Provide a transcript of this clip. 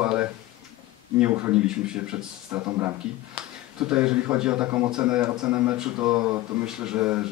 Ale nie uchroniliśmy się przed stratą bramki. Tutaj jeżeli chodzi o taką ocenę meczu, to myślę, że